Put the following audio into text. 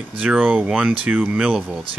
0.012 millivolts.